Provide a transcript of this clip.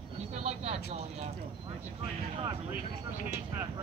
Keep it like that, Joel, yeah. Good drive, Reed. Get those hands back.